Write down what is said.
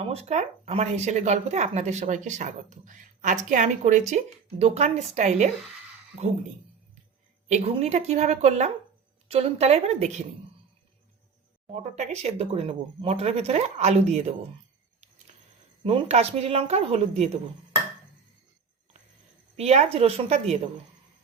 নমস্কার, আমার হেসেলের গল্পতে আপনাদের সবাইকে স্বাগত। আজকে আমি করেছি দোকান স্টাইলের ঘুগনি। এই ঘুগনিটা কিভাবে করলাম চলুন তাহলে এবারে দেখে নিই। মটরটাকে সেদ্ধ করে নেব। মটরের ভেতরে আলু দিয়ে দেবো, নুন, কাশ্মীরি লঙ্কা আর হলুদ দিয়ে দেবো, পেঁয়াজ রসুনটা দিয়ে দেবো।